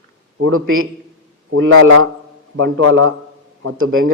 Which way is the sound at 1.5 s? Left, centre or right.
Right.